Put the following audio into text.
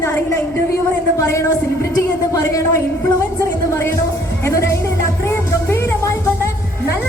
അറിയില്ല, ഇന്റർവ്യൂവർ എന്ന് പറയണോ, സെലിബ്രിറ്റി എന്ന് പറയണോ, ഇൻഫ്ലുവൻസർ എന്ന് പറയണോ എന്നൊരു ഐഡിയ. അത്രയും ഗംഭീരമായി കൊണ്ട് നല്ല.